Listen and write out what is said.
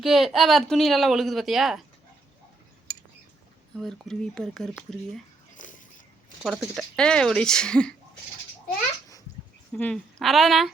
வேறு துணியிலெல்லாம் ஒழுகுது பார்த்தியா? அவர் குருவி இப்போ கருப்பு குருவியை குடத்துக்கிட்ட ஏ ஓடிச்சு. ம், ஆராதனா.